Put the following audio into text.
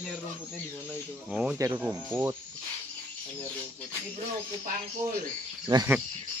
Nyari rumputnya di mana itu, Pak? Oh, cari rumput. Nyari rumput. Ini bro, kupangkul.